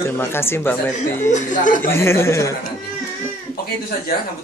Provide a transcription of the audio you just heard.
Terima kasih, Mbak Meti. Kita akan banyak bicarakan nanti. Oke, itu saja.